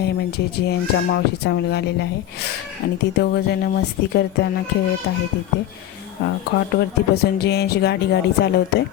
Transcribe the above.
आहे, म्हणजे जियांच्या मावशीचा मुलगा आलेला आहे आणि ती दोघंजणं मस्ती करताना खेळत आहे तिथे. खॉटवरती बसून जियांशी गाडी गाडी चालवतोय.